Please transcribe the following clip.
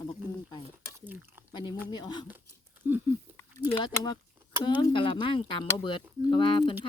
เอาบักฮุ่งไป บัดนี้มุกไม่ออก เหลือแต่ว่าเครื่องกะละมังตำบ่เบิดเพราะว่าเพิ่น